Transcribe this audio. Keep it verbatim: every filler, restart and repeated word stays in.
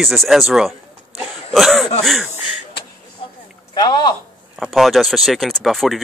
Jesus, Ezra. I apologize for shaking. It's about forty.